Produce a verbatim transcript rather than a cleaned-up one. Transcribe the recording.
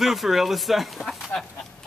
Do it for real this time.